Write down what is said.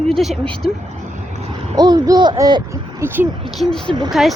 Video çekmiştim. Oldu. İkincisi bu.